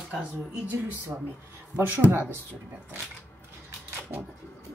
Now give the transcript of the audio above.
Показываю и делюсь с вами большой радостью, ребята. Вот.